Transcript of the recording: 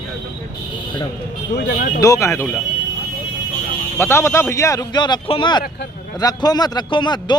दो कहाँ है तौला? बताओ बताओ भैया, रुक जाओ, रखो मत, रखो मत, रखो मत। दो।